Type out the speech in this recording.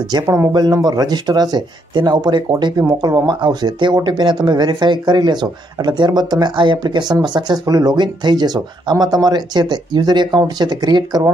જે પણ mobile number register હશે તેના ઉપર એક ઓટીપી મોકલવામાં આવશે. તે ઓટીપીને તમે વેરીફાઈ કરી લેશો એટલે ત્યારબાદ તમે આ એપ્લિકેશનમાં સક્સેસફુલી લોગિન થઈ જશો. આમાં તમારે છે તે યુઝર એકાઉન્ટ છે તે ક્રિએટ કરવાનું.